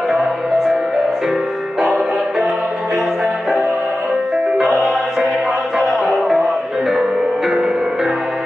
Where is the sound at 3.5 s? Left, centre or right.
Centre.